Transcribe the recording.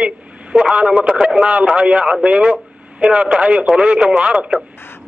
Waxaana mataqaanaa lahayaa cadeymo inaad tahay qolooyinka mucaaradka.